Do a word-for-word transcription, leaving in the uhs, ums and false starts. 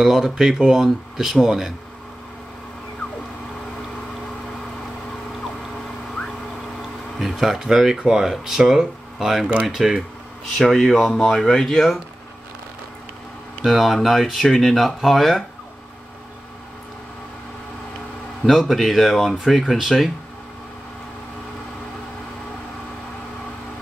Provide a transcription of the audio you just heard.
A lot of people on this morning. In fact, very quiet. So I am going to show you on my radio that I'm now tuning up higher. Nobody there on frequency.